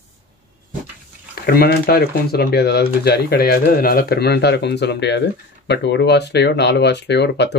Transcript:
பெர்மனெண்ட்டாக இருக்கும்னு சொல்ல முடியாது. அதாவது ஜரி கிடையாது, அதனால பெர்மனெண்ட்டாக இருக்கும்னு சொல்ல முடியாது. பட் ஒரு வாஷ்லேயோ 4 வாஷ்லேயோ ஒரு 10.